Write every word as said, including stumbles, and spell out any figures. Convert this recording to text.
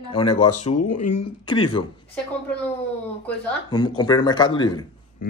É um negócio incrível. Você comprou no coisa lá? No, comprei no Mercado Livre.